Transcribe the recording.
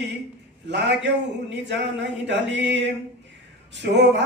लाग्यौ निजानै ढली। शोभा।